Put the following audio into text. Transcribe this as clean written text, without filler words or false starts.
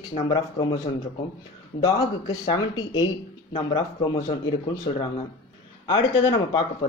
Number of chromosome இருக்கும். டாகுக்கு 78 number of chromosome இருக்குன்னு சொல்கிறாங்க. அடுத்ததை நம்ம பார்க்க போகிறது.